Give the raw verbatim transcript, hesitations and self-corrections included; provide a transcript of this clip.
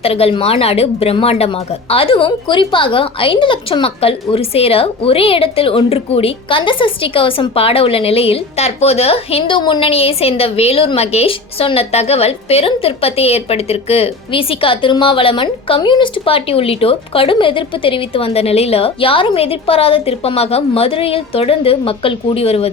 பக்தர்கள் மாநாடு பிரம்மாண்டமாக, அதுவும் குறிப்பாக ஐந்து லட்சம் மக்கள் ஒரு சேர ஒரே இடத்தில் ஒன்று கூடி கந்தசஷ்டி கவசம் பாட உள்ள நிலையில் தற்போது ஹிந்து முன்னணியை சேர்ந்த வேலூர் மகேஷ் சொன்ன தகவல் பெரும் திருப்பத்தை ஏற்படுத்தியிருக்கு. விசிகா திருமாவளவன், கம்யூனிஸ்ட் பார்ட்டி உள்ளிட்டோர் கடும் எதிர்ப்பு தெரிவித்து வந்த நிலையில யாரும் எதிர்பாராத திருப்பமாக மதுரையில் தொடர்ந்து மக்கள் கூடி வருவது.